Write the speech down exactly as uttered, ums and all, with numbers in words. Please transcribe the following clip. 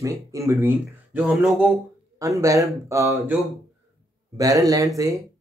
में in between जो हम लोगों को अनबैरन जो बैरन लैंड से।